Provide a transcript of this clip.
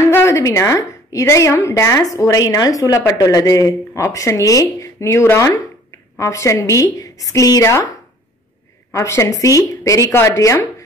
நான்காவது வினா, இதயம் டேஸ் உரையினால் சூழப்பட்டுள்ளது. Option A neuron, option B sclera, option C pericardium,